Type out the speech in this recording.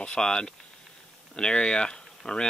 Find an area around.